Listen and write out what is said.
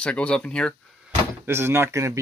That goes up in here. This is not going to be